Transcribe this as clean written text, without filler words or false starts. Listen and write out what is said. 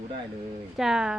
ได้เลย จ้า